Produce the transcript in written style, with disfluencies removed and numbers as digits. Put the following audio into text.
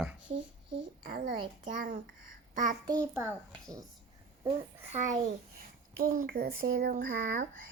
ฮิฮิอร่อยจัง ปาร์ตี้เป่าผี อึไข่ กิ้งกือซื้อรองเท้า